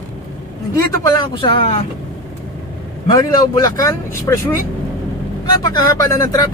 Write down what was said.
Nandito pa lang ako sa Marilao, Bulacan Expressway. Napakahaba na ng traffic.